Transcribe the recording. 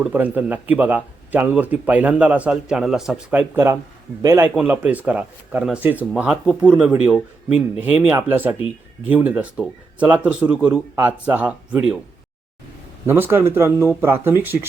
शेवटपर्यंत नक्की बघा. चॅनलवरती पहिल्यांदा असाल, चॅनलला सबस्क्राईब करा, बेल आयकॉनला प्रेस करा, कारण असेच महत्त्वपूर्ण व्हिडिओ मी नेहमी आपल्यासाठी घेऊन येत असतो. चला तर सुरू करू आजचा हा व्हिडिओ. नमस्कार मित्रांनो, प्राथमिक शिक्षण.